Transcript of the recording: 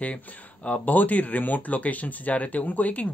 थे, बहुत ही remote location से जा रहे थे। उनको एक एक।